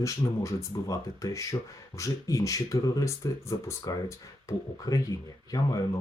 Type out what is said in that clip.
Ж не можуть збивати те, що вже інші терористи запускають по Україні. Я маю на